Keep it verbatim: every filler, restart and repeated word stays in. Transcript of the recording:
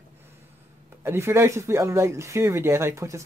And if you notice me on the few videos, I put a